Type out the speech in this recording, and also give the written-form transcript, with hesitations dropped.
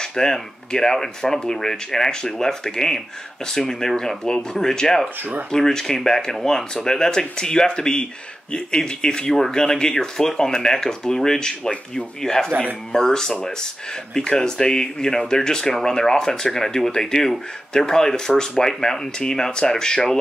Them get out in front of Blue Ridge and actually left the game, assuming they were going to blow Blue Ridge out. Sure. Blue Ridge came back and won. So that's you have to be, if you were going to get your foot on the neck of Blue Ridge, like you have to be merciless because they, you know, they're just going to run their offense. They're going to do what they do. They're probably the first White Mountain team outside of Show.